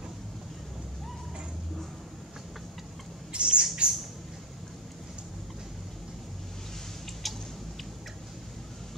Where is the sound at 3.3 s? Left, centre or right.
Right.